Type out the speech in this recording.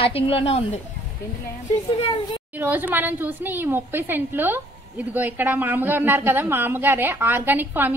Starting లోనే ఉంది. ఈ రోజు మనం చూసిన ఈ 30 సెంట్లు, ఇదిగో ఇక్కడ మామగారు ఉన్నారు కదా, మామగారే ఆర్గానిక్ ఫార్మింగ్.